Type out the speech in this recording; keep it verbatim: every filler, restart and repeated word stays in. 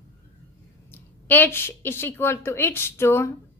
H is equal to H two.